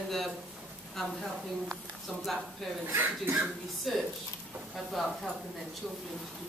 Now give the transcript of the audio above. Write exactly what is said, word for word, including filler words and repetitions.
Up um, helping some black parents to do some research about helping their children to do.